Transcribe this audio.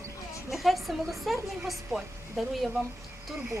Нехай всемилосердний Господь дарує вам турботу.